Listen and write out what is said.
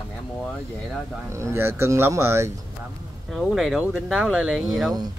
Mẹ mua về đó cho ăn. Giờ cưng lắm rồi. Ăn uống đầy đủ tỉnh táo lại liền gì đâu.